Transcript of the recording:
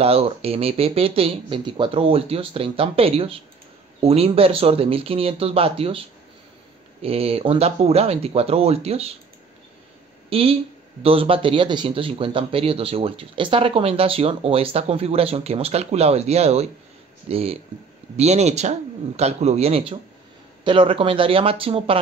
MPPT, 24 voltios, 30 amperios, un inversor de 1500 vatios, onda pura, 24 voltios, y dos baterías de 150 amperios, 12 voltios. Esta recomendación o esta configuración que hemos calculado el día de hoy, bien hecha, un cálculo bien hecho, te lo recomendaría máximo para